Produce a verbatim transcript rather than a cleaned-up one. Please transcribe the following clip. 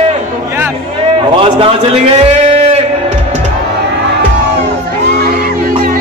आवाज कहां चली गई?